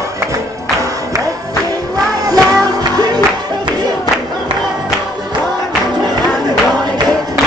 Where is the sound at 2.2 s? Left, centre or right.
Right.